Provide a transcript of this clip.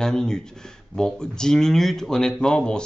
Minutes. Bon, 10 minutes, honnêtement, bon,